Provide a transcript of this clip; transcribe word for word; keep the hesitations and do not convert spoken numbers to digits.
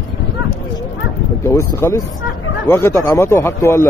ما اتجوزت خالص؟ واخد تطعيماته وحاجته ولا؟